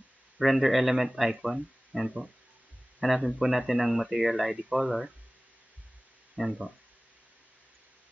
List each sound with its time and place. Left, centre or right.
0.4 s speech: centre
6.4 s speech: right